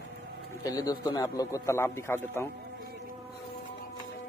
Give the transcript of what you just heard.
चलिए दोस्तों मैं आप लोग को तालाब दिखा देता हूँ।